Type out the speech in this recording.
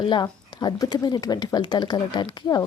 వల్ల అద్భుతమైనటువంటి ఫలితాలు కలగటానికి.